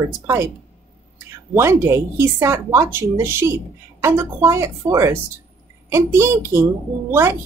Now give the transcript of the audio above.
Pipe. One day he sat watching the sheep and the quiet forest and thinking what